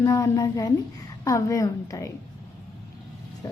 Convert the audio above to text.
అన్నా కానీ అవే ఉంటాయి.